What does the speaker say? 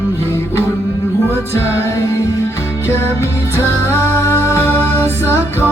ให้อุ่นหัวใจ แค่มีเธอสักคน.